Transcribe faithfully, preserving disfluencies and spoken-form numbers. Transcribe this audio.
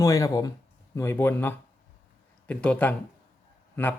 น่วยครับผม หน่วยบนเนาะ เป็นตัวตั้ง นับ